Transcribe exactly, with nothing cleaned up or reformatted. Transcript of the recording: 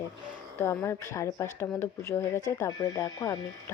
তো আমার সাড়ে পাঁচটার মতো পুজো হয়ে গেছে। তারপরে দেখো আমি।